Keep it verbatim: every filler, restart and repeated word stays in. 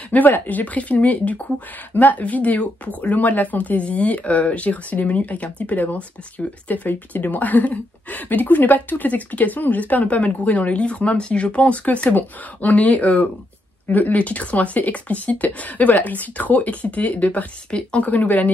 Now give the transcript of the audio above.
Mais voilà, j'ai préfilmé du coup ma vidéo pour le mois de la fantaisie. Euh, j'ai reçu les menus avec un petit peu d'avance parce que Steph a eu pitié de moi. Mais du coup, je n'ai pas toutes les explications, donc j'espère ne pas m'être gourée dans les livres, même si je pense que c'est bon. On est... Euh, le, les titres sont assez explicites. Mais voilà, je suis trop excitée de participer encore une nouvelle année.